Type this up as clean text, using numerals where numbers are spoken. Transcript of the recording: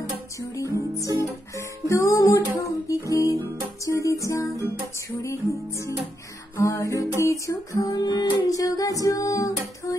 জুড়ে নিচ্ছি, দুমুঠো বিকেল যদি চাও ছুড়ে দিচ্ছি, আরো কিছুক্ষণ যোগাযোগ।